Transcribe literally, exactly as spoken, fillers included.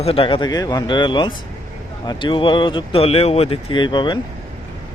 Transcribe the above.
ঢাকা থেকে ভান্ডারিয়া লঞ্চ। আর টিউবওয়েল যুক্ত হলে উভয় দিক থেকেই পাবেন।